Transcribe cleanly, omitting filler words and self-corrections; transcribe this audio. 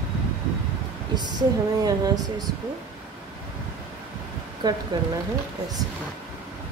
इससे हमें यहाँ से इसको कट करना है ऐसे।